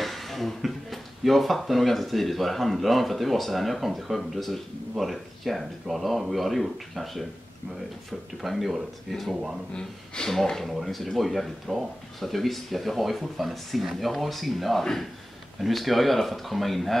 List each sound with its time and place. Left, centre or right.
0.0 s a sound: centre
1.2 s speech: centre
8.4 s a man's voice: centre
9.8 s speech: centre
10.6 s speech: centre